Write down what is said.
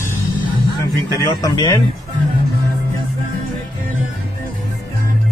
En su interior también.